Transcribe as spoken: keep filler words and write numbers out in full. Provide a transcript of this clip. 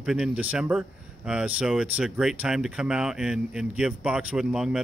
In December. Uh, so it's a great time to come out and, and give Boxwood and Longmeadow.